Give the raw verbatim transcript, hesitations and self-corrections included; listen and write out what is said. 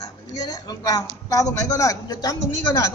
แค่นี้ลงกล่าวกล่าวตรงไหนก็ได้ คุณจะจำตรงนี้ก็ได้